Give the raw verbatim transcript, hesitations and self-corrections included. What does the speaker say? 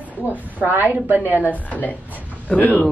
Ooh, a fried banana split. Ooh.